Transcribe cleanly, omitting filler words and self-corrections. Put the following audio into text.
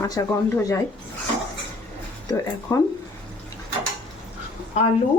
কাঁচা গন্ধ যায়। তো এখন আলু।